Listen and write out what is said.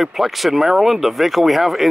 Plex in Maryland. The vehicle we have in